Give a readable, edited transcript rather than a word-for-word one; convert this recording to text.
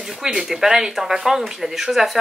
Du coup il était pas là, il était en vacances, donc il a des choses à faire.